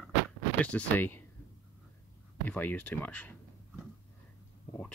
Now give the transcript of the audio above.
Just to see if I use too much or